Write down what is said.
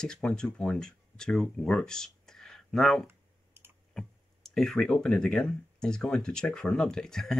6.2.2 works. Now, if we open it again, it's going to check for an update.